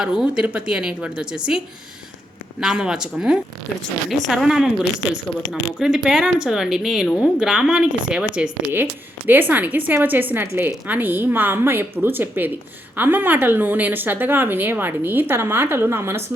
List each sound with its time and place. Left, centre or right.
0.0 s speech: centre
8.7 s a woman's voice: right
10.4 s a woman's voice: right
10.8 s a woman's voice: right